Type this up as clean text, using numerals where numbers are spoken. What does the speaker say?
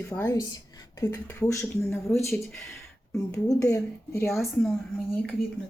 Сподіваюсь, тьфу-тьфу-тьфу, щоб не наврочить, буде рясно мені квітнути.